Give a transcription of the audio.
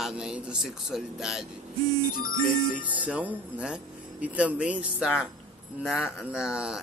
Na endossexualidade de perfeição, né? E também está na